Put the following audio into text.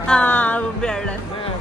हाँ, वो भी।